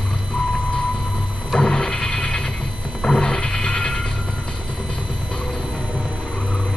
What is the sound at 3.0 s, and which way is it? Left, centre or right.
Wild animals, left.